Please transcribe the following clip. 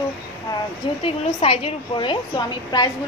যেহেতু এগুলো সাইজের উপরে, তো আমি প্রাইসগুলো।